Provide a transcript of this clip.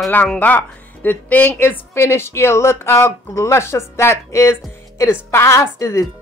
Longer. The thing is finished here. Look how luscious that is. It is fast. It is